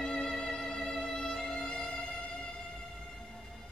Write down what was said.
(no speech)